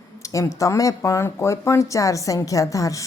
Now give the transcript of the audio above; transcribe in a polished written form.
એમ તમે પણ કોઈ પણ ચાર સંખ્યા ધારશો.